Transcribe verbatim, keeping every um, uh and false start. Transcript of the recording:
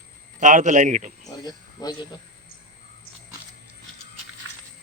താഴത്തെ ലൈൻ കിട്ടും. നോക്കിട്ടോ.